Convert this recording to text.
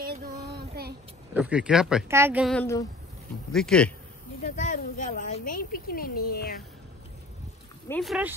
Ontem. Eu fiquei que, rapaz? Cagando. De quê? De tartaruga lá, bem pequenininha. Bem.